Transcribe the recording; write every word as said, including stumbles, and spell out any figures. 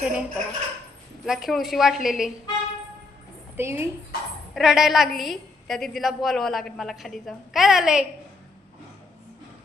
ला खेळूशी वाटलेले. आता ही रडायला लागली. त्या दीदीला बोलवावं लागेल मला खाली जाऊन. काय झालंय?